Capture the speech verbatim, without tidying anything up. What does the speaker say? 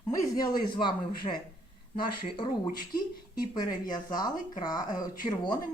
Ми зняли з вами вже наші ручки і перев'язали кра- е, червоним.